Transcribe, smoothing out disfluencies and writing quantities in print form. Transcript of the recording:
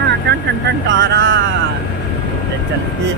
Ton ton ton टारा। चलती।